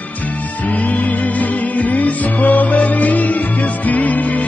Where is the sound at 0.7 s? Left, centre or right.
Left.